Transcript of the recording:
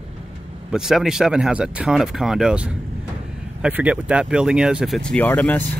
But 77 has a ton of condos. I forget what that building is, if it's the Artemis.